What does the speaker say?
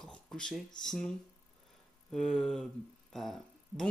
Couché. Sinon, bah, bon.